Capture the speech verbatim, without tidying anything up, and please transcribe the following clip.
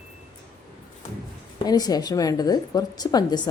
അതിന് ശേഷം വേണ്ടത് കുറച്ച് പഞ്ചസാര.